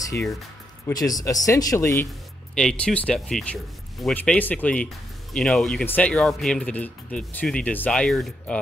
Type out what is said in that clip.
Here, which is essentially a two-step feature, which basically, you know, you can set your RPM to the desired